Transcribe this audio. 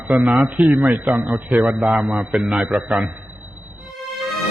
สนาที่ไม่ต้องเอาเทวดามาเป็นนายประกัน